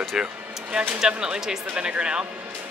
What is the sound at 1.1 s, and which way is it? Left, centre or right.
Speech, centre.